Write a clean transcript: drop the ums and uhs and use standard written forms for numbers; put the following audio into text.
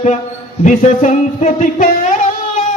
విష సంస్కృతి కోరల్ల.